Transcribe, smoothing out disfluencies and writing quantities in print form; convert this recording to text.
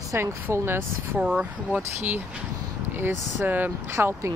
Thankfulness for what he is helping.